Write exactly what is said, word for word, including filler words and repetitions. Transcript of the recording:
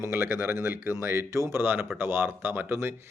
ങ്ങളിലൊക്കെ നിറഞ്ഞു നിൽക്കുന്ന ഏറ്റവും പ്രധാനപ്പെട്ട വാർത്ത. മറ്റൊന്ന്.